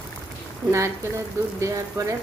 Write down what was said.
নারকেলের দুধ দেওয়ার পরে।